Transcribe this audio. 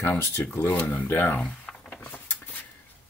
Comes to gluing them down.